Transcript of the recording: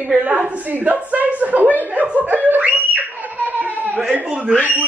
Weer laten zien. Dat zijn ze gewoon. Maar ik vond het heel moeilijk.